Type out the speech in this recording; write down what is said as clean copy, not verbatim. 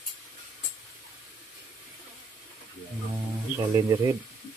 Cylinder head.